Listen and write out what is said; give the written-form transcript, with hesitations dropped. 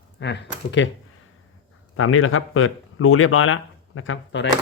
โอเค ตามนี้แหละครับ เปิดรูเรียบร้อยแล้วนะครับ ต่อได้